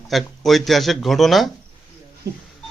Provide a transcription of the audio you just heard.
এক ঐতিহাসিক ঘটনা।